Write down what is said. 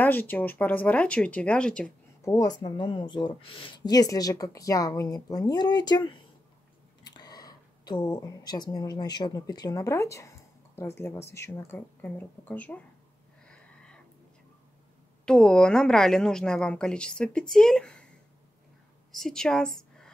Вяжете уж, поразворачиваете, вяжете по основному узору. Если же, как я, вы не планируете, то сейчас мне нужно еще одну петлю набрать. Как раз для вас еще на камеру покажу. То набрали нужное вам количество петель сейчас.